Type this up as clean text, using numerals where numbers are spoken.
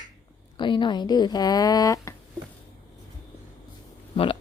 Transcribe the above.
ก็นิดหน่อยดื้อแท้ หมดละ